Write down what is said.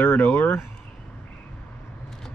Third over.